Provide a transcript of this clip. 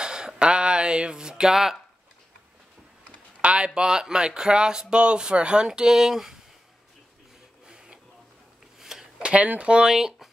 I bought my crossbow for hunting. TenPoint.